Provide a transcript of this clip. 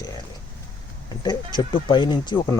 చేయాలి. అంటే చెట్టు పైనుంచి ఒక